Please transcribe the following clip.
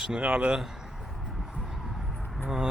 Ale.